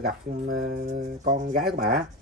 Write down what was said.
Gặp con gái của bà.